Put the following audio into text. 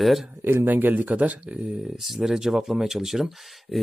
Elimden geldiği kadar sizlere cevaplamaya çalışırım.